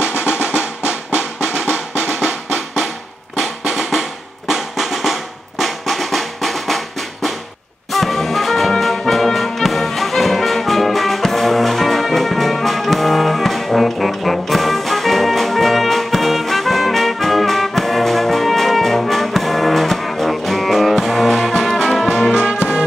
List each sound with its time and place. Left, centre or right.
0.5 s drum: centre
3.3 s drum: centre
7.9 s music: centre